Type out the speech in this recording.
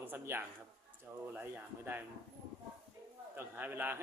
สามอย่างครับจะเอาหลายอย่างไม่ได้ ต้องหาเวลาให้